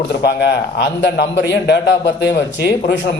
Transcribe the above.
கொடுத்துருப்பாங்க. அந்த நம்பரையும் டேட் ஆஃப் பர்த்தையும் வச்சு ப்ரொவிஷனல்.